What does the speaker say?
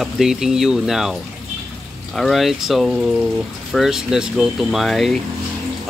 Updating you now. Alright, so first let's go to my